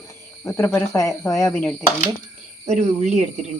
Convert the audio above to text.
ഇത്ര പേരെ സോയാബീൻ എടുത്തിട്ടുണ്ട്. ഒരു ഉള്ളി എടുത്തിട്ടുണ്ട്.